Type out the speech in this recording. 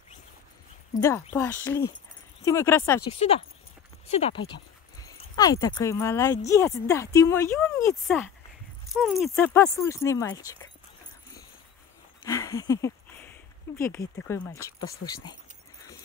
Да, пошли. Ты мой красавчик, сюда. Сюда пойдем. Ай, такой молодец. Да, ты мой умница. Умница, послушный мальчик. Бегает такой мальчик послушный.